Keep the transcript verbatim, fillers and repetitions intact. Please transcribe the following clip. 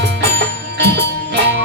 (no speech)